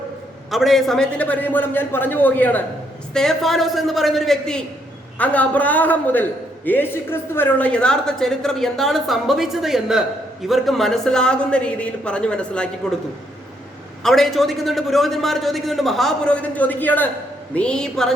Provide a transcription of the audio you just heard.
അവിടെ സമയത്തിന്റെ പരിധി മൂലം ഞാൻ പറഞ്ഞു പോവുകയാണ്. സ്തേഫാനോസ് എന്ന് പറയുന്ന ഒരു വ്യക്തി അങ്ങ് അബ്രാഹം മുതൽ യേശുക്രിസ്തു വരെയുള്ള യഥാർത്ഥ ചരിത്രം എന്താണ് സംഭവിച്ചത് എന്ന് ഇവർക്ക് മനസ്സിലാകുന്ന രീതിയിൽ പറഞ്ഞു മനസ്സിലാക്കി കൊടുത്തു. അവിടെ ചോദിക്കുന്നുണ്ട്, പുരോഹിതന്മാർ ചോദിക്കുന്നുണ്ട്, മഹാപുരോഹിതൻ ചോദിക്കുകയാണ്, നീ പറഞ്ഞ